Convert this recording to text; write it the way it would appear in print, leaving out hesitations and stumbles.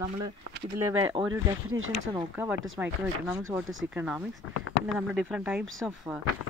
നമ്മൾ ഇതിൽ ഓരോ ഡെഫിനേഷൻസ് നോക്കുക. What is micro economics, what is economics. പിന്നെ നമ്മൾ different types of